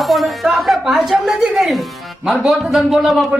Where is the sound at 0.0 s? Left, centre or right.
Centre.